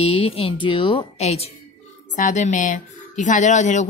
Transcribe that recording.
Into h စားသွင်းမယ်။ဒီခါကျတော့ကျတို့